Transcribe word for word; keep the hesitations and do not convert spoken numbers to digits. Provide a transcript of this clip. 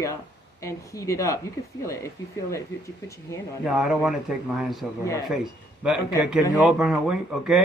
And heat it up. You can feel it if you feel it, if you put your hand on it. No, I don't want to take my hands over Yeah. her face. But can, can Okay, go ahead. you open her wing? Okay.